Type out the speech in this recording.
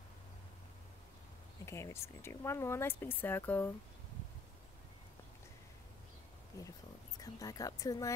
Okay, we're just going to do one more nice big circle. Beautiful. Let's come back up to a nice